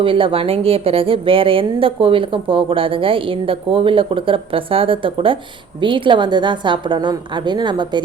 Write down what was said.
கோவிலில் வணங்கிய பிறகு வேறு எந்த கோவிலுக்கும் போகக்கூடாதுங்க. இந்த கோவிலில் கொடுக்குற பிரசாதத்தை கூட வீட்டில் வந்து தான் சாப்பிடணும் அப்படின்னு நம்ம.